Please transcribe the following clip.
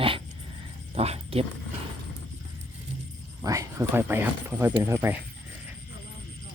ต่อเก็บ ไปค่อยๆไปครับค่อยๆเป็นค่อยๆไป